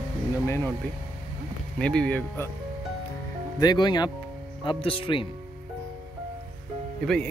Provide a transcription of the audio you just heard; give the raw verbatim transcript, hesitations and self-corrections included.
No, may not be. Maybe we are. Uh, they're going up, up the stream. ഇപ്പൊ.